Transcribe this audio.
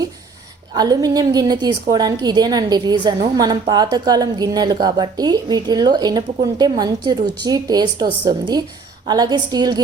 Aluminium గిన్నె తీసుకోవడానికి ఇదేనండి రీజను. మనం పాతకాలం గిన్నెలు కాబట్టి వీటిల్లో ఎనుపుకుంటే మంచి రుచి, టేస్ట్ వస్తుంది. అలాగే స్టీల్.